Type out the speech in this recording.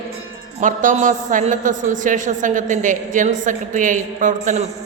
മാർത്തോമ്മാ സന്നദ്ധ സുവിശേഷ സംഘത്തിന്റെ ജനറൽ സെക്രട്ടറിയായി പ്രവർത്തനം.